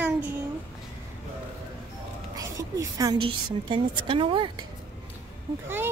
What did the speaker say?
Found you. I think we found you something that's gonna work. Okay?